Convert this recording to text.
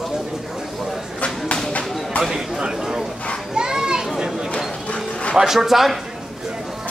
I don't think he's trying to throw it. All right, short time.